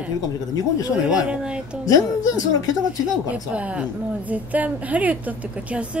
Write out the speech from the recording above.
言うかもしれないけど、日本人そういうの弱いの。全然その桁が違うからさ。やっぱもう絶対ハリウッドっていうかキャス。